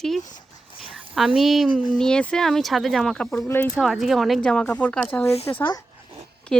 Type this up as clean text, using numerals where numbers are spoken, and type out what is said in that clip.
আমি নিয়ে এসে আমি ছাদে জামা কাপড়গুলো এই সব আজকে অনেক জামা কাপড় কাচা হয়েছে সব।